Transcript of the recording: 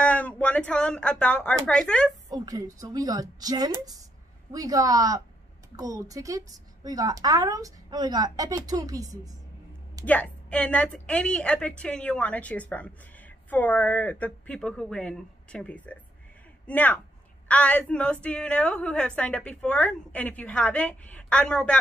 Want to tell them about our prizes? Okay, so we got gems, we got gold tickets, we got atoms, and we got epic toon pieces. Yes, and that's any epic toon you want to choose from for the people who win toon pieces. Now, as most of you know who have signed up before, and if you haven't, Admiral